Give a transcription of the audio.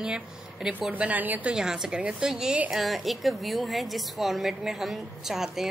है, रिपोर्ट बनानी है तो यहाँ से करेंगे। तो ये एक व्यू है जिस फॉर्मेट में हम चाहते हैं।